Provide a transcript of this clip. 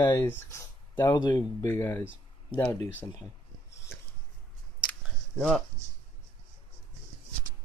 Eyes. That'll do, big eyes. That'll do, senpai. You know what?